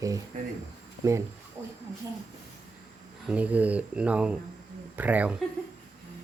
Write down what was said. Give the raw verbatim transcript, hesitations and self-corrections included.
แค่นี้บ่ แม่น โอ้ยมันแห้ง นี่คือน้องแพรว